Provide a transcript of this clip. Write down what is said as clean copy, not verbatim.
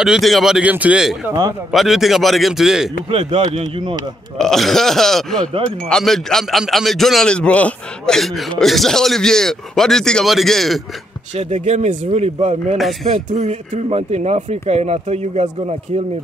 What do you think about the game today? Huh? What do you think about the game today? You play dirty and you know that. Right? You are dirty, man. I'm a journalist, bro. It's Olivier. What do you think about the game? Shit, the game is really bad, man. I spent three months in Africa and I thought you guys gonna kill me.